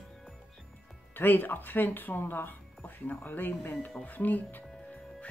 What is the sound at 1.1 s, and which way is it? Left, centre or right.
Speech, left.